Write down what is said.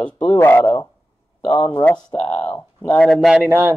Blue auto. Don Rustile. 9 of 99.